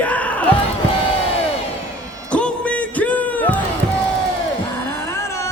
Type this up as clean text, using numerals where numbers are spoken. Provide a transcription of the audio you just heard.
공민규!